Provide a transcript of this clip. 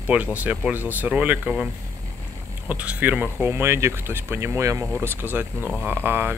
Пользовался. Я пользовался роликовым от фирмы Homedic, то есть по нему я могу рассказать много. А